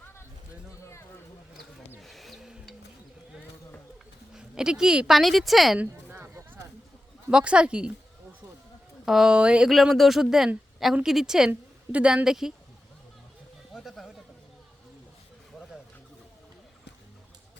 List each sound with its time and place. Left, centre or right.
2.0 s music: centre
4.4 s speech: centre
5.8 s a sound: right
7.3 s speech: centre
9.0 s speech: centre
9.6 s speech: centre
13.7 s a sound: centre